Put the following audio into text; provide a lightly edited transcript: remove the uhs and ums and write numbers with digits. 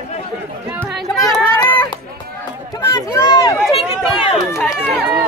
Go, Hunter. Come on, Hunter! Come on, Blue! Take it down!